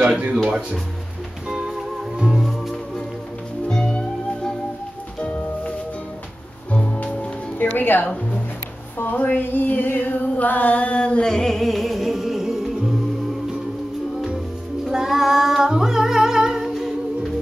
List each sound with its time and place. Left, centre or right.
2.1 s music: centre
3.7 s music: centre
5.2 s music: left
6.7 s music: left
7.5 s music: left
8.9 s female singing: left; by 12.9 s centre
14.9 s singing: centre